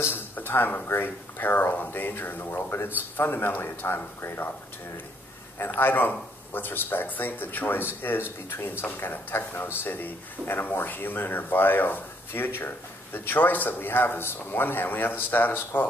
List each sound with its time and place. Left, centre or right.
0.0 s a sound: left
0.8 s a man's voice: left
5.6 s a man's voice: left